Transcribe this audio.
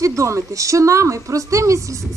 Усвідомити, що нами, простими.